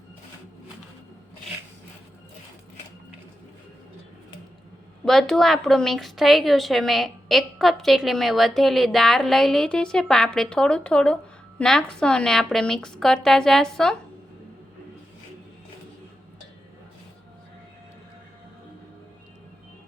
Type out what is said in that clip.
બધું આપણું મિક્સ થઈ ગયું છે. મેં 1 કપ જેટલી મેં વધેલી દાળ લઈ લીધી છે, પણ આપણે થોડું થોડું નાખશું અને આપણે મિક્સ કરતા જઈશું.